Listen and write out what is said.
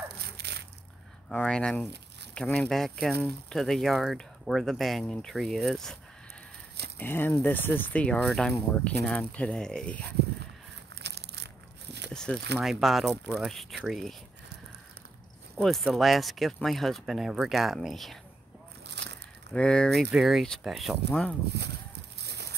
All right, I'm coming back into the yard where the banyan tree is. And this is the yard I'm working on today. This is my bottle brush tree. It was the last gift my husband ever got me. Very, very special. Wow.